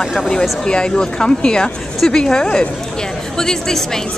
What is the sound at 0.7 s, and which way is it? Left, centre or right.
Speech, left.